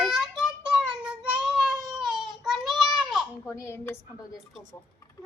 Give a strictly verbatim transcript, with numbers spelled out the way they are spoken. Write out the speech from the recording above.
నేను కొని ఏం చేసుకుంటావు చేసుకోపో.